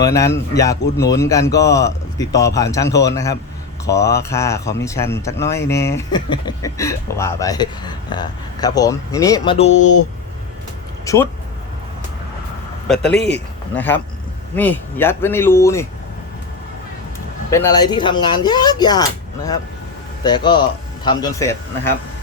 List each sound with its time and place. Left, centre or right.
0.1 s speech: centre
11.0 s speech: centre
13.0 s a man's voice: left
13.7 s speech: centre
17.5 s speech: centre
20.2 s speech: centre